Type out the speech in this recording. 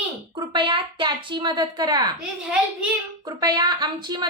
कृपया त्याची मदत करा. Please help him. कृपया आमची.